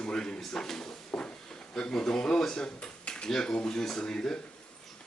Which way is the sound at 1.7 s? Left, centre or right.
Centre.